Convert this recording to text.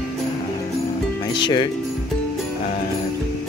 May share at.